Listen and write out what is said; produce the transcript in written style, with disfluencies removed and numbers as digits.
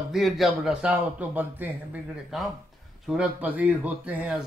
तकदीर जब रसा हो तो बनते हैं बिगड़े काम, सूरत पजीर होते हैं।